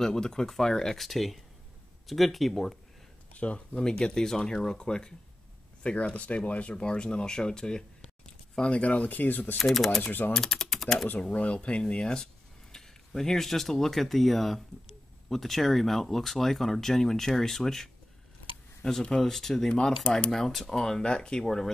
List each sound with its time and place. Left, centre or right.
0.0 s speech: centre
3.3 s speech: left
3.8 s speech: centre; by 9.6 s left
9.6 s speech: centre
10.0 s speech: left
10.3 s speech: centre
11.1 s speech: left; by 17.8 s centre
18.9 s speech: centre
20.3 s speech: centre